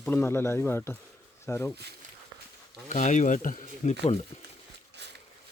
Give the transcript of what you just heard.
ഇപ്പോഴും നല്ല ലൈവായിട്ട് ശരവും കായുമായിട്ട് നിപ്പുണ്ട്.